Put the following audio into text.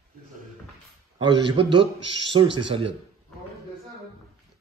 Ah, j'ai pas de doute, je suis sûr que c'est solide.